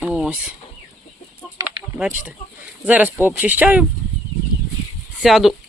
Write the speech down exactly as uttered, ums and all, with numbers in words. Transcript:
Ось. Бачите? Зараз пообчищаю. Сяду.